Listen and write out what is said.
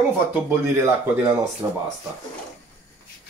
Abbiamo fatto bollire l'acqua della nostra pasta.